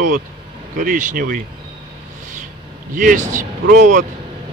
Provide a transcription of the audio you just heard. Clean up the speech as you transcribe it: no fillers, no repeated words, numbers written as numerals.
Провод коричневый. Есть провод.